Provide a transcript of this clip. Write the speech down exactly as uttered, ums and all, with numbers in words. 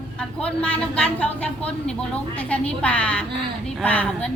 อันคนมานำกันสองสามคนนี่บ่ลงแต่ชะนี้ป่านี่ป่าเหมือน